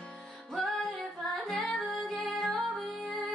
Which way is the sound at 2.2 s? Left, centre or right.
Centre.